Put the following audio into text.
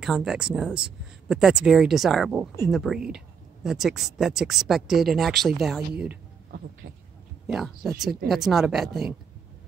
Convex nose, but that's very desirable in the breed. That's expected and actually valued. Okay. Yeah, that's not a bad thing.